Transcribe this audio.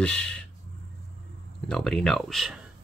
Nobody knows.